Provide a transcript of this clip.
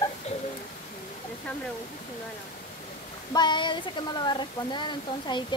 Esa pregunta si no la Vaya, ella dice que no la va a responder, entonces ahí que.